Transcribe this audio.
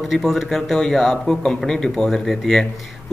Deposit करते हो या आपको कंपनी डिपॉजिट देती है।